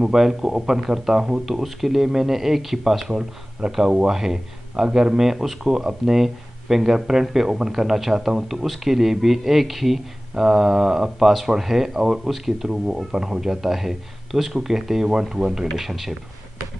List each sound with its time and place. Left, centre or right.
0.0 s speech: centre